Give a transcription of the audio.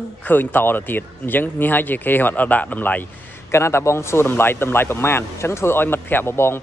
ឃើញតទៅទៀតអញ្ចឹងនេះហើយជាគេអត់ដាក់តម្លៃកាលណាតាបងសួរតម្លៃតម្លៃប្រមាណអញ្ចឹងធ្វើឲ្យមិត្តភ័ក្តិបង។